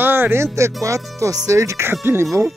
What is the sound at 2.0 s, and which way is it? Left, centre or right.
Speech, right.